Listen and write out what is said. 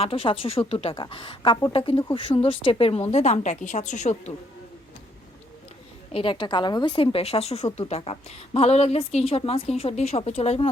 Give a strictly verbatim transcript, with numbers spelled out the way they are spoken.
মাত্র সাতশো সত্তর টাকা। কাপড়টা কিন্তু খুব সুন্দর স্টেপের মধ্যে, দামটা কি সাতশো সত্তর। এটা একটা কালার হবে, সেম প্রাইস সাতশো সত্তর টাকা। ভালো লাগলে স্ক্রিনশট মা স্ক্রিনশট দিয়ে শপে চলে আসবেন।